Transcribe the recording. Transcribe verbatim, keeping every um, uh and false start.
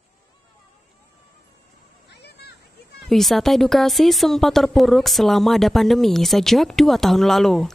Wisata edukasi sempat terpuruk selama ada pandemi sejak dua tahun lalu.